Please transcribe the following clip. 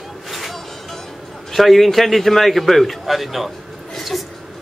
So you intended to make a boot? I did not. It's just.